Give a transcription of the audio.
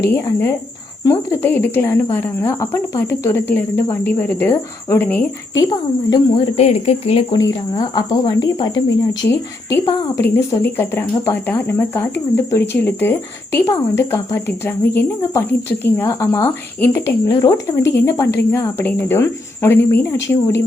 அந்த மோதிரத்தை எடுக்கலான்னு வராங்க. அப்பன்னு பார்த்து தூரத்துல இருந்து வண்டி வருது. உடனே தீபா வந்து மோதிரத்தை எடுக்க கீழே குனிறாங்க. அப்போ வண்டியை பார்த்து மீனாட்சி தீபா அப்படின்னு சொல்லி கத்துறாங்க. பார்த்தா நம்ம கார்த்தி வந்து பிடிச்சி இழுத்து தீபா வந்து காப்பாத்திடுறாங்க. என்னங்க பண்ணிட்டு இருக்கீங்க? ஆமா இந்த டைம்ல ரோட்ல வந்து என்ன பண்றீங்க அப்படின்னதும் உடனே மீனாட்சியும் ஓடி.